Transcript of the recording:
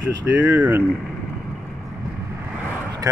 Just there, and.